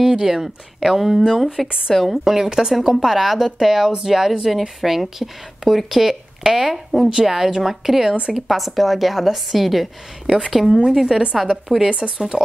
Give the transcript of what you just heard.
Miriam. É um não ficção, um livro que está sendo comparado até aos Diários de Anne Frank, porque é um diário de uma criança que passa pela guerra da Síria. Eu fiquei muito interessada por esse assunto.